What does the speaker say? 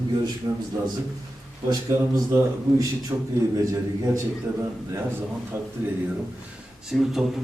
Görüşmemiz lazım. Başkanımız da bu işi çok iyi beceriyor. Gerçekten ben her zaman takdir ediyorum. Sivil toplum